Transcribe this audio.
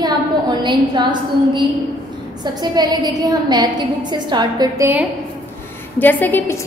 आपको online class दूंगी। सबसे पहले देखिए, हम मैथ की बुक से स्टार्ट करते हैं। जैसे कि पिछले